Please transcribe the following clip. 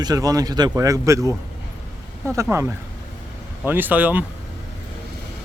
Czerwonym światełko, jak bydło. No tak mamy. Oni stoją.